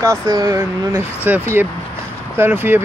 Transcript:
Ca să nu fie.